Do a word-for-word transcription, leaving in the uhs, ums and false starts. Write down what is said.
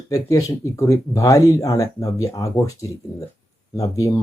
Vacation ഇക്കുറി ബാലിയിൽ ആണ് നവ്യ ആഘോഷിച്ചിരിക്കുന്നത്. നവ്യയും.